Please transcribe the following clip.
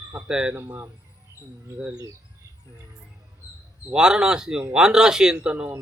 ಮತ್ತು ನಮ್ಮ ಇದರಲ್ಲಿ ವಾರಣಾಸಿ ವಾನ್ರಾಶಿ ಅಂತನೋ.